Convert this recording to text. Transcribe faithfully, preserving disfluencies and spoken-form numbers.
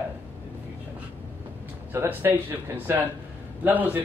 In the future. So that's stages of concern. Levels of